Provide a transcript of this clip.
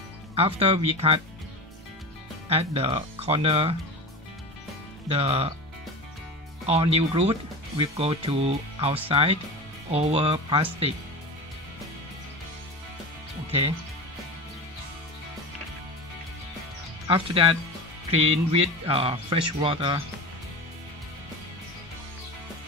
After we cut at the corner, the all new root will go to outside over plastic. Okay. After that, clean with fresh water.